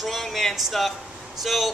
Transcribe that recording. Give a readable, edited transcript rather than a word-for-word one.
Strongman stuff. So.